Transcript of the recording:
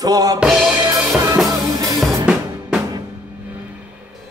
大埔。